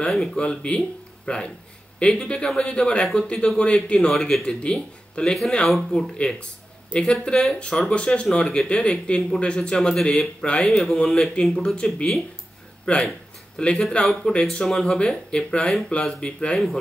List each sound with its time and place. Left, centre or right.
0.1 s speech: centre
0.4 s speech: centre
5.7 s speech: centre
9.9 s speech: centre
10.4 s speech: centre